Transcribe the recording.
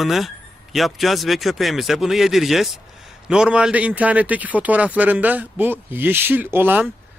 Yapacağız ve köpeğimize bunu yedireceğiz. Normalde internetteki fotoğraflarında bu yeşil olan.